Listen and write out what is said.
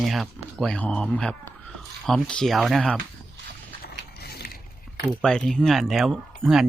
นี่ครับ กล้วยหอมครับ หอมเขียวนะครับ ปลูกไว้ที่เฮือน แถวเฮือน